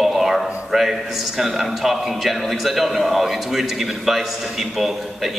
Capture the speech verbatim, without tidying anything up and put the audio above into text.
All are, right? This is kind of, I'm talking generally because I don't know all of you. It's weird to give advice to people that you